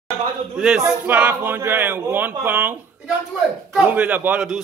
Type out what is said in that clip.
This is 501 pound. Move it about to do.